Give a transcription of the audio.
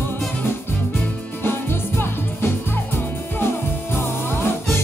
Find a spot on the floor.